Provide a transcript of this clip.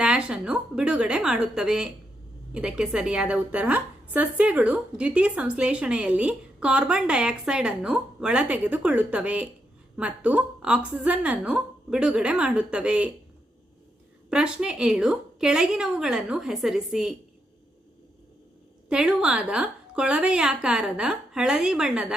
Dash ಅನ್ನು ಬಿಡುಗಡೆ ಮಾಡುತ್ತವೆ. ಇದಕ್ಕೆ ಸರಿಯಾದ ಉತ್ತರ, ಸಸ್ಯಗಳು ದ್ಯುತಿ ಸಂಶ್ಲೇಷಣೆಯಲ್ಲಿ ಕಾರ್ಬನ್ ಡೈಆಕ್ಸೈಡ್ ಅನ್ನು ಒಳ ತೆಗೆದುಕೊಳ್ಳುತ್ತವೆ ಮತ್ತು ಆಕ್ಸಿಜನ್ ಅನ್ನು ಬಿಡುಗಡೆ ಮಾಡುತ್ತವೆ. ಪ್ರಶ್ನೆ 7, ಕೆಳಗಿನವುಗಳನ್ನು ಹೆಸರಿಸಿ. ತೆಳುವಾದ ಕೊಳವೆಯಾಕಾರದ ಹಳದಿ ಬಣ್ಣದ.